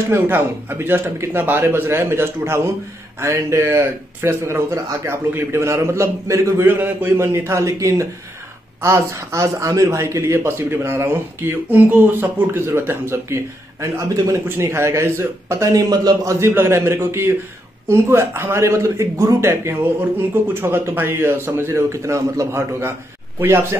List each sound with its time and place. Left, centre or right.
0.1 s a man's voice: right
15.7 s speech: right
16.3 s a man's voice: right